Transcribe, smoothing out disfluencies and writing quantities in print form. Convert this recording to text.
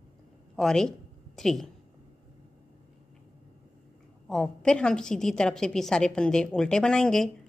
और एक 3। और फिर हम सीधी तरफ से भी सारे फंदे उल्टे बनाएंगे।